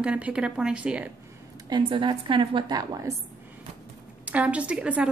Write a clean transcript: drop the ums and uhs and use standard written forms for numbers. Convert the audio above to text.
Going to pick it up when I see it. And so that's kind of what that was. Just to get this out of